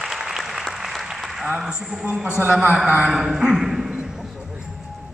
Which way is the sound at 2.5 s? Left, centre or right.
Right.